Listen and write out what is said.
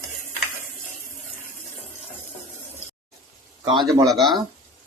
காஞ்ச மிளகா.